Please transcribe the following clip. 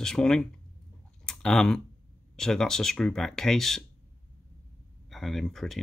This morning. So that's a screwback case, and in pretty